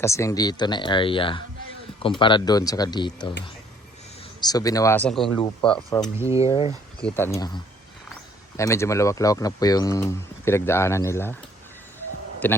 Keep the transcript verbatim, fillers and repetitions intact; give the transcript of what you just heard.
Kasi yung dito na area kumpara doon saka dito. So binawasan ko yung lupa from here. Kita niyo. Ay, medyo malawak-lawak na po yung pinagdaanan nila.